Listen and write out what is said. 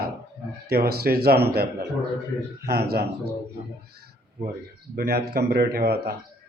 तेव्हा स्ट्रेस जाणवत आहे आपल्याला. थोडं फ्रेश. हां, जाणवत. वर घ्या. दोन्ही हात कमरेवर ठेवा आता.